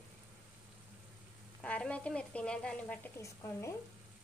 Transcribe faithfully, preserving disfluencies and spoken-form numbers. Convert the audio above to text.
కారం అయితే మీరు తినేదాన్ని బట్టి తీసుకోండి.